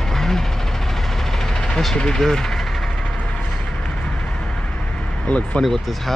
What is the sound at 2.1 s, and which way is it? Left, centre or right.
Speech, centre.